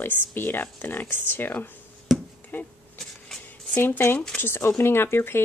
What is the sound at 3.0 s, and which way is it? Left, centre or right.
Vehicle, centre.